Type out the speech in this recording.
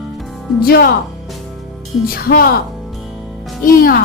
জ, ঝ, ইয়।